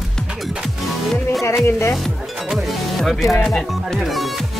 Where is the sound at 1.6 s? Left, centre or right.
Left.